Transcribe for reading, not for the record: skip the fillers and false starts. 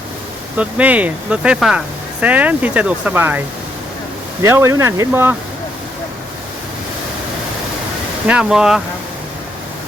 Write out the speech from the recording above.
รถเมล์รถไฟฟ้าแสนที่จะสะดวกสบาย เดี๋ยวไปดูนั่นเห็นบ่ งามบ่